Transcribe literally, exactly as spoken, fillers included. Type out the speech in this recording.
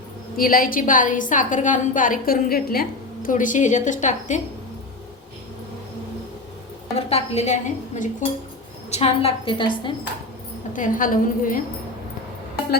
इलायची बारीक साखर घालून बारीक करून घेतल्या, थोडीशी ह्याच्यातच टाकते, टाकलेले आहे, म्हणजे खूप छान लागते असते. आता ह्याला हलवून घेऊया. आपला.